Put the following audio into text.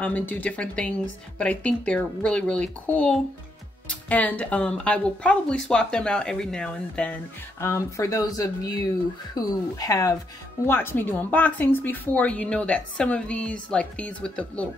And do different things, but I think they're really, really cool. And I will probably swap them out every now and then. For those of you who have watched me do unboxings before, you know that some of these, like these with the little